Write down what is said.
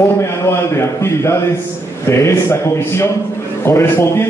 Informe anual de actividades de esta comisión correspondiente.